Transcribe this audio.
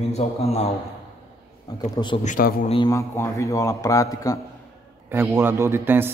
Bem-vindos ao canal. Aqui é o professor Gustavo Lima com a videoaula prática, regulador de tensão.